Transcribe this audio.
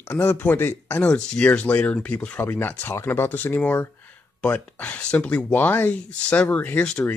Another point, I know it's years later and people's probably not talking about this anymore, but simply why sever history?